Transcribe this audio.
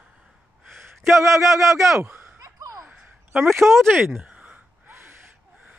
Go, go, go, go, go! I'm recording!